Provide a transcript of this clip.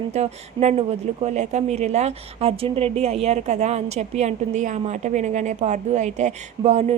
నన్ను వదులుకోలేక మీరు ఇలా అర్జున్ రెడ్డి అయ్యారు కదా అని చెప్పి అంటుంది. ఆ మాట వినగానే పార్థు అయితే భాను.